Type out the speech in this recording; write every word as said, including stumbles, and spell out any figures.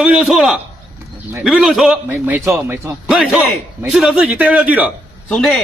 没有错了？没，你没弄错？没没错没错，没错，是他自己掉下去的。兄弟。